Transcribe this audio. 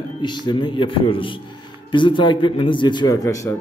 işlemi yapıyoruz. Bizi takip etmeniz yetiyor arkadaşlar.